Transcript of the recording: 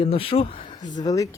Ношу з великим.